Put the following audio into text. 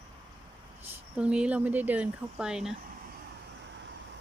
ตรงนี้เราไม่ได้เดินเข้าไปนะ